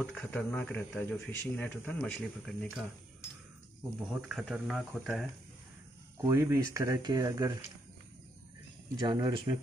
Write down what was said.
बहुत खतरनाक रहता है। जो फिशिंग नेट होता है ना मछली पकड़ने का, वो बहुत खतरनाक होता है। कोई भी इस तरह के अगर जानवर उसमें।